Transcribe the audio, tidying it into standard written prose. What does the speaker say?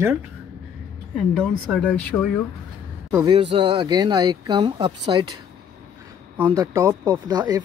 And downside I show you. So viewers, again I come upside on the top of the.